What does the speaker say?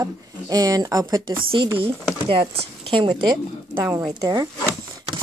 And I'll put the CD that came with it, that one right there.